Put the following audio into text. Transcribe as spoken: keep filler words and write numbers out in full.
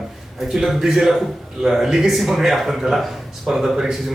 Actually बीजेला खूप legacy म्हणूया आपण त्याला स्पर्धा परीक्षेची.